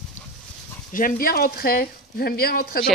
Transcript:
J'aime bien rentrer. J'aime bien rentrer dans